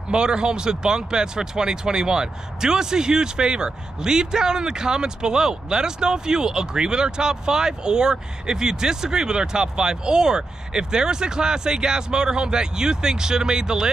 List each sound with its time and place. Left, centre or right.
0.1 s speech: right